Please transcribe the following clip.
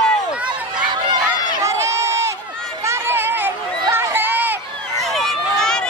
Tarik, tarik, tarik.